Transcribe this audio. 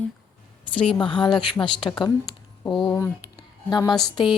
Shri Mahalakshmi అష్టకం. ఓం నమస్తే.